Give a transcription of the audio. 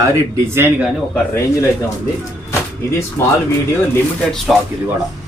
Sari design కానీ ఒక రేంజ్లో అయితే ఉంది. ఇది small video, limited stock ఇది కూడా.